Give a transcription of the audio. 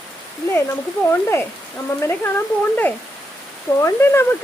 ഇല്ലേ? നമുക്ക് പോണ്ടേ? അമ്മമ്മനെ കാണാൻ പോണ്ടേ? പോണ്ടേ നമുക്ക്?